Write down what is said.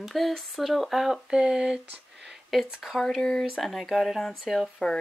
This little outfit, it's Carter's, and I got it on sale for